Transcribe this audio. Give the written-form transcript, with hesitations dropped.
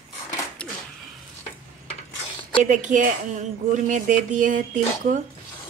ये देखिए गुड़ में दे दिए हैं तिल को।